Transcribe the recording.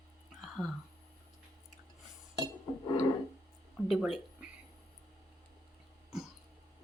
അടിപൊളി.